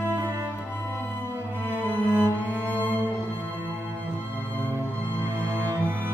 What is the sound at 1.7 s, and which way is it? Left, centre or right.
Music, right.